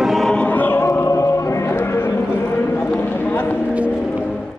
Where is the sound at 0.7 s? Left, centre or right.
Left.